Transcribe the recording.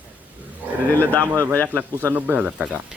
এটা নিলে দাম হবে ভাই 1,95,000 টাকা।